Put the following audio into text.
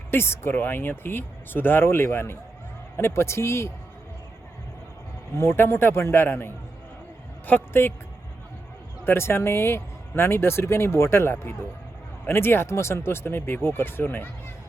Practice કરો અહીંયાથી સુધારો લેવાની. અને પછી મોટા મોટા ભંડારા નહીં, ફક્ત એક તરસ્યાને નાની 10 રૂપિયાની બોટલ આપી દો અને જે આત્મસંતોષ તમે ભેગો કરશો ને.